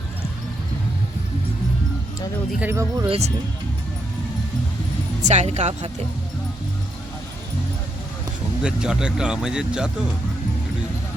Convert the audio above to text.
আমাদের অধিকারীবাবু রয়েছে চায়ের কাপ হাতে। সন্ধ্যের চাটা একটা আমেজের চা তো, একটু।